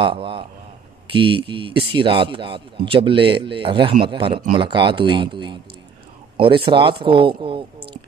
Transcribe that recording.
की इसी रात जबले रहमत पर मुलाकात हुई और इस रात को।